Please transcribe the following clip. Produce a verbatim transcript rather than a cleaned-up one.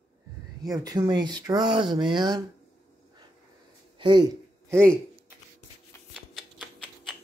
You have too many straws, man. Hey, hey.